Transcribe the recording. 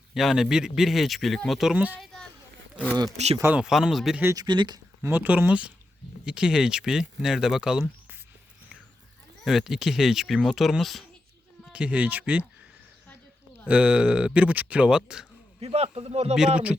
Yani 1 HP'lik motorumuz. Pardon, fanımız 1 HP'lik, motorumuz 2 HP. Nerede bakalım? Evet, 2 HP motorumuz. 2 HP. 1.5 kW. Bir bak kızım, orada var mı? 1.5.